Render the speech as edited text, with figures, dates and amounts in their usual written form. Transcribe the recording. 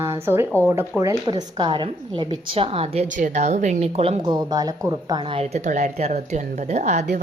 ഓടക്കുഴൽ പുരസ്കാരം ലഭിച്ച ആദ്യ ജേതാവ് വെണ്ണിക്കുളം ഗോപാലക്കുറുപ്പാണ്, 1969. ആദ്യ